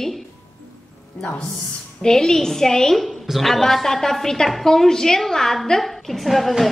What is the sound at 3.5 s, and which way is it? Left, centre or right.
A woman's voice, centre.